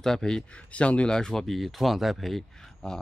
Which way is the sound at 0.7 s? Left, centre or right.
Left.